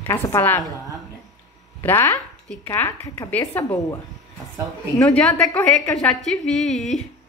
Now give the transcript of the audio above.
Caça palavra. Pra ficar com a cabeça boa. Passar o tempo. Não adianta correr que eu já te vi.